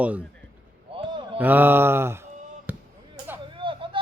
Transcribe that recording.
야.